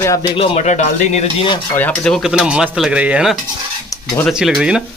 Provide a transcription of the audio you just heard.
आप देख लो मटर डाल दी नीरज जी ने, और यहाँ पे देखो कितना मस्त लग रही है ना, बहुत अच्छी लग रही है ना।